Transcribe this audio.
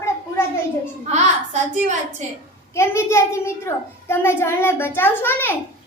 આપણે પૂરા થઈ જશું. હા, સાચી વાત છે. કેમ વિદ્યાર્થી મિત્રો, તમે જળને બચાવશો ને?